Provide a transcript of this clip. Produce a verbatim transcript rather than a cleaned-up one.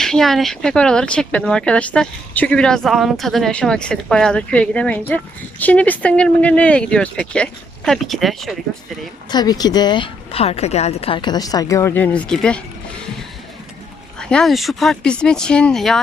Yani pek oraları çekmedim arkadaşlar. Çünkü biraz da anın tadını yaşamak istedik bayağıdır köye gidemeyince. Şimdi biz tıngır mıngır nereye gidiyoruz peki? Tabii ki de şöyle göstereyim. Tabii ki de parka geldik arkadaşlar, gördüğünüz gibi. Yani şu park bizim için yani.